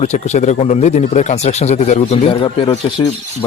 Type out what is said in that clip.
చెక్కు చెదరకుండా ఉంది. దీని ఇప్పుడే కన్స్ట్రక్షన్స్ అయితే జరుగుతుంది. దర్గా పేరు వచ్చేసి.